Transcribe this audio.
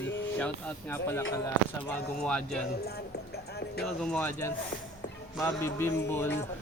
Shout out nga pala kala sa mga gumawa dyan. Sino gumawa dyan? Bobby Bimbol.